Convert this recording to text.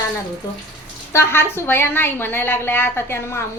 जाणार होतो. तर हर्षू भैया नाही म्हणायला लागलाय आता त्यानं.